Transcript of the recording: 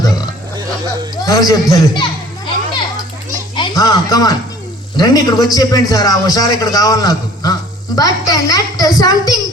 ఎవరు చెప్తారు? కమాన్, రండి, ఇక్కడికి వచ్చి చెప్పండి సార్. ఆ హుషారు ఇక్కడ కావాలి నాకు. But nut something.